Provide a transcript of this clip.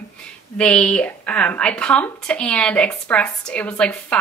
I pumped and expressed, it was like